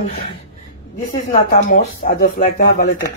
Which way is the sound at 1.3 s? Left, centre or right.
Left.